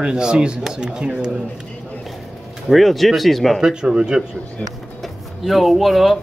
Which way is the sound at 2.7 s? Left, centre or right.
Centre.